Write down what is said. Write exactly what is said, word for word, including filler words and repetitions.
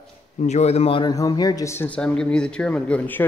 Enjoy the modern home here. Just since I'm giving you the tour, I'm gonna go ahead and show